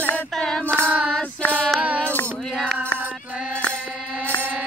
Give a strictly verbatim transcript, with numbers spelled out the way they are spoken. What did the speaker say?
तमाशे हुआ करे।